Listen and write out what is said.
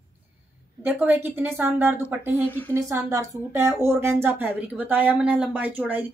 देखो भाई कितने शानदार दुपट्टे हैं, कितने शानदार सूट है। ऑर्गेन्जा फैब्रिक बताया मैंने, लंबाई चौड़ाई।